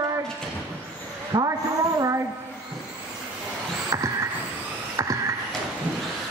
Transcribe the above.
Ride. Caution wall ride.